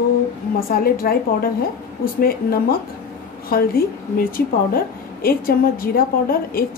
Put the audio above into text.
मसाले dry powder है उसमें नमक, हल्दी, मिर्ची पाउडर, 1 चम्मच जीरा पाउडर, 1